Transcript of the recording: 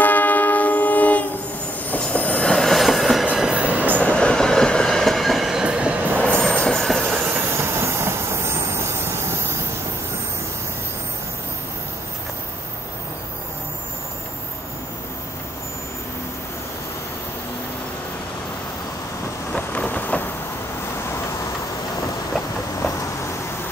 (no speech)